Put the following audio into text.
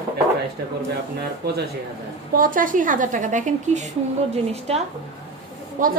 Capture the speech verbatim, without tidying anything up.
এটা প্রাইসটা পড়বে আপনার পঁচাশি হাজার। পঁচাশি হাজার টাকা। দেখেন কি সুন্দর জিনিসটা।